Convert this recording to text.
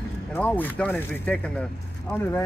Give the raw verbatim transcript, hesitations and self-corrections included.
And all we've done is we've taken the under that.